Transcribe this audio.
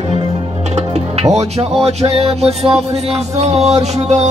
آچه آچه مسافری زار شدم.